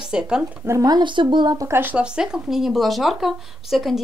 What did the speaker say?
Секонд. Нормально все было. Пока я шла в секонд, мне не было жарко. В секонде.